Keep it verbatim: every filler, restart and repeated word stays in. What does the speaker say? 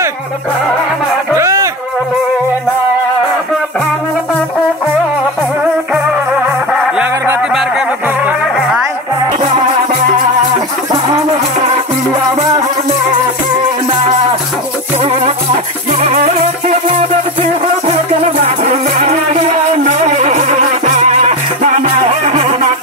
ये अगरबत्ती बार के में। आय।